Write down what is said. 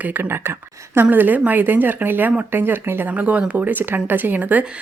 Cake ഉണ്ടാക്കാം. നമ്മളിതിൽ മൈദയും ചേർക്കണില്ല, മുട്ടയും ചേർക്കണില്ല. നമ്മൾ ഗോതമ്പ് പൊടി വെച്ചിട്ടാണ് ചെയ്യണത്.